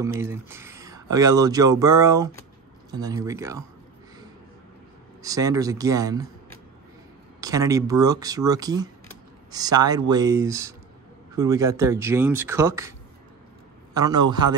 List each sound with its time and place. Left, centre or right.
0.2 s speech: centre
5.2 s speech: centre
7.3 s speech: centre
13.9 s speech: centre